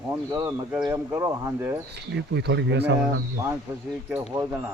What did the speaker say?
Phone કરો, નકર એમ કરો સાંજે સ્લીપ થોડીક તમે વેસાવા લાગજો. 5 પછી કે 100 જણા.